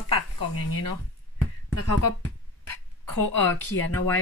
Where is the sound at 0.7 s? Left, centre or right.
Left.